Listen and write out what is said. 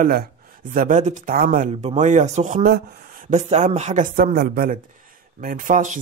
زبادي بتتعمل بمية سخنة، بس اهم حاجة السمنة البلدي، ما ينفعش.